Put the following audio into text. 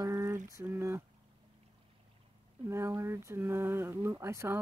Mallards and the I saw